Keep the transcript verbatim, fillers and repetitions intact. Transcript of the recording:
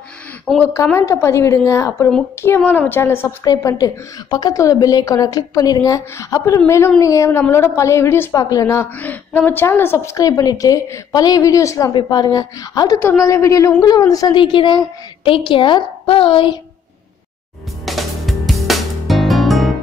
உங்கள் கமெண்ட்டை பதிவிடுங்க. அப்புறம் முக்கியமாக நம்ம சேனலை சப்ஸ்கிரைப் பண்ணிட்டு பக்கத்தில் உள்ள பெல் ஐக்கானை கிளிக் பண்ணிடுங்க. அப்புறம் மேலும் நீங்கள் நம்மளோட பழைய வீடியோஸ் பார்க்கலன்னா நம்ம சேனலை சப்ஸ்கிரைப் பண்ணிவிட்டு பழைய வீடியோஸ்லாம் போய் பாருங்கள். அடுத்த ஒரு நல்ல வீடியோவில் உங்களை வந்து சந்திக்கிறேன். Take care, bye.